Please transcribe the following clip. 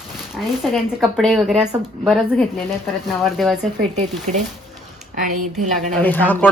आणि सगळ्यांचे कपडे वगैरे असं बरंच घेतलेलं आहे. परत नवरदेवाचे फेटे तिकडे आणि इथे लागणारे. आणि हा.